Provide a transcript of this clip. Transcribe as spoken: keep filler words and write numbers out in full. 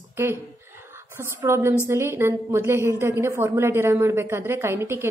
Okay, first ಪ್ರಾಬ್ಲಮ್ಸ್ನಲ್ಲಿ ನಾನು ಮೊದಲೇ ಹೇಳ್ದಾಗಿನೇ formula derive ಮಾಡಬೇಕಾದ್ರೆ ಕೈನೆಟಿಕ್.